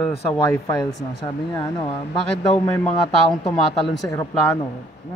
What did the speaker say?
Sa Y-Files, no? Sabi niya, ano, bakit daw may mga taong tumatalon sa eroplano?